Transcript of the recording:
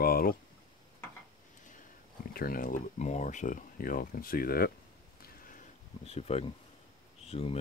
Bottle. Let me turn that a little bit more so y'all can see that. Let me see if I can zoom